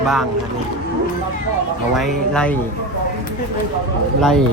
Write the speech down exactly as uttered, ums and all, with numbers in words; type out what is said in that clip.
บ้างนะนี่ เอาไว้ไล่ ไล่